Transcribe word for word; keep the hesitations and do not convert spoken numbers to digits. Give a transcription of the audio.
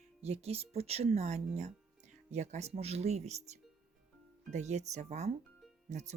Якісь починання, якась можливість дається вам на цьому.